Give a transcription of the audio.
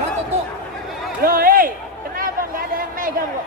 Loh, kenapa nggak ada yang megang kok?